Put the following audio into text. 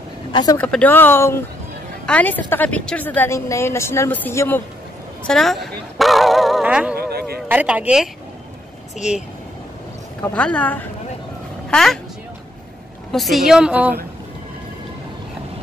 Asa ka pa dong? Ani sa taka picture sa daning na yung National Museum of sana? Ha? Ari tage? Sige. Ikaw bahala. Ha? Museum oh.